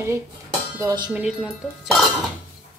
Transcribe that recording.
10 minute মতো চালিয়ে।